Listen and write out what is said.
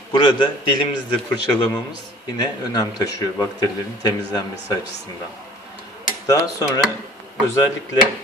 Burada dilimizle fırçalamamız yine önem taşıyor bakterilerin temizlenmesi açısından. Daha sonra özellikle